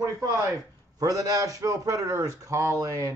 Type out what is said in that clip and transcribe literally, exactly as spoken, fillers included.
twenty-five for the Nashville Predators, Colin.